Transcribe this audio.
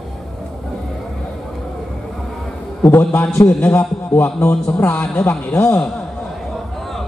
อุบลบานชื่นนะครับ บวกโนนสำราญเด้อบังนี่เด้อ